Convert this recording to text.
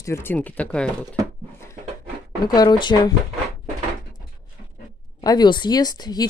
Четвертинки такая вот. Ну, короче, овес ест,